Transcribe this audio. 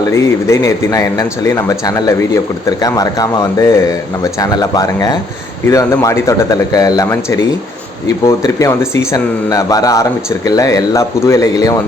Already விதை நேர்த்தினா என்னன்னு சொல்லி நம்ம சேனலில் வீடியோ கொடுத்துருக்கேன். மறக்காமல் வந்து நம்ம சேனலில் பாருங்கள். இது வந்து மாடி தோட்டத்தில் இருக்க லெமன் செடி. இப்போது திருப்பியும் வந்து சீசன் வர ஆரம்பிச்சிருக்குல்ல, எல்லா புது இலைகளையும் வந்து.